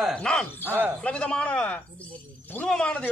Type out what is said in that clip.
நான் பலவிதமான உருவமானது.